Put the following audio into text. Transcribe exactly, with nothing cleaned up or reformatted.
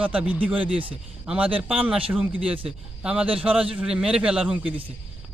বৃদ্ধি করে দিয়েছে, আমাদের প্রাণনাশের হুমকি দিয়েছে, আমাদের সরাসরি মেরে ফেলার হুমকি দিয়েছে।